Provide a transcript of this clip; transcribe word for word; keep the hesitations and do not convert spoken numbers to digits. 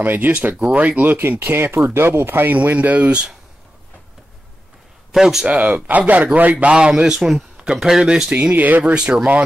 I mean, just a great looking camper, double pane windows. Folks, uh, I've got a great buy on this one. Compare this to any Everest or Montrail.